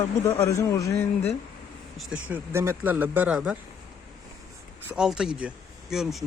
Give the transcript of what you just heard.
Bu da aracın orijinalinde işte şu demetlerle beraber şu alta gidiyor. Görmüşsünüz.